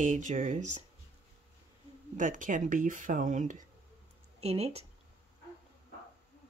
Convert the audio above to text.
Majors that can be found in it.